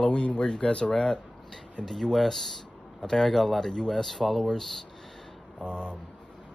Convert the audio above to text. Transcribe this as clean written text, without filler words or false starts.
Halloween where you guys are at in the US. I think I got a lot of US followers.